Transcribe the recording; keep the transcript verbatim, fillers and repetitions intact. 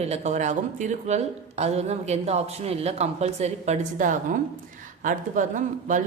Cover ஆகும். திருக்குறள் அது வந்து நமக்கு எந்த ஆப்ஷனும் இல்லை, கம்பல்சரி படிச்சு தான் ஆகணும். அடுத்து பார்த்தோம்னா வள்ளி.